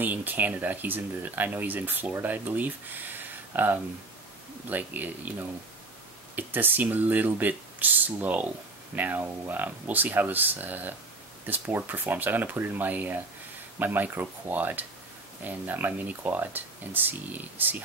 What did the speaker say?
In Canada, he's in the, I know he's in Florida, I believe. Like, you know, it does seem a little bit slow. Now, we'll see how this board performs. I'm going to put it in my microquad and my mini quad and see.